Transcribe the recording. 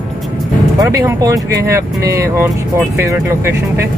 और अभी हम पहुंच गए हैं अपने on spot favourite location पे।